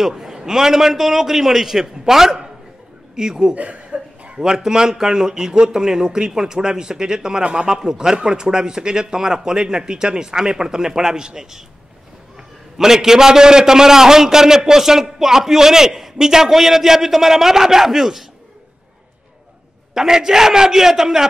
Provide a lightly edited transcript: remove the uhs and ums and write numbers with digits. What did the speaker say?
માંડ માંડ તો નોકરી મળી છે, પણ ઈગો, વર્તમાન કાળનો ઈગો તમને નોકરી પણ છોડાવી શકે છે, તમારા મા બાપનું ઘર પણ છોડાવી શકે છે, તમારા કોલેજના ટીચરની સામે પણ તમને પડાવી શકે છે. મને કહેવા દો, અને તમારા અહંકારને પોષણ આપ્યું હોય ને, બીજા કોઈએ નથી આપ્યું, તમારા મા બાપે આપ્યું છે. તમે જે માગ્યું એ તમને.